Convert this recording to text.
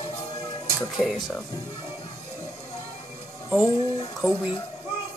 Go kill yourself. Oh, Kobe.